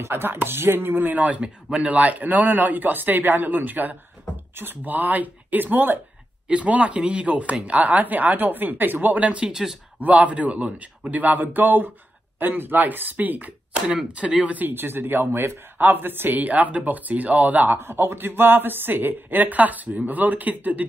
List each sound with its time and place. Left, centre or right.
0.0 s speech: right
1.4 s a man's voice: right
1.9 s speech: right
6.4 s speech: right
9.5 s speech: centre
10.2 s speech: right
14.1 s speech: right
14.7 s speech: right
16.3 s speech: right
17.7 s speech: right